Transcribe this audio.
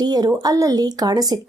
ಅಲ್ಲಲ್ಲಿ ಕಾಣಸಿಗ್ತವೆ.